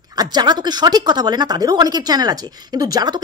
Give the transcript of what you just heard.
আর যারা তোকে সঠিক কথা বলে না তাদেরও অনেকের চ্যানেল আছে, কিন্তু যারা তোকে